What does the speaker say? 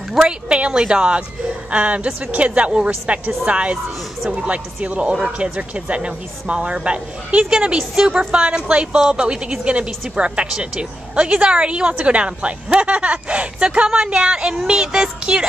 Great family dog, just with kids that will respect his size. So we'd like to see a little older kids or kids that know he's smaller, but he's going to be super fun and playful, but we think he's going to be super affectionate too. Look, he wants to go down and play. So come on down and meet this cute,